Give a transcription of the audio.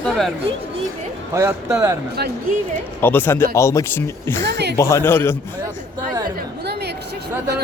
Vermem. Giy, giy be. Hayatta vermem. Bak giy be. Abla sen de almak için bahane arıyorsun. Arkadaşlar Hayatta vermem. buna mı yakışacak şimdi? Zaten.